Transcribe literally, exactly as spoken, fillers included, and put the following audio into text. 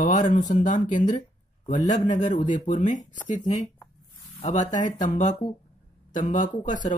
जवार अनुसंधान केंद्र वल्लभ नगर उदयपुर में स्थित है। अब आता है तंबाकू। तंबाकू का सर्व।